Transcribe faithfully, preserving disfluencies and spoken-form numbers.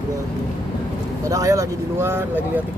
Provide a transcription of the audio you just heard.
Kadang ayah lagi di luar, lagi lihat.